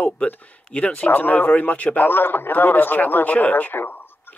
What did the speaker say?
But you don't seem to know very much about the Winners' Chapel Church.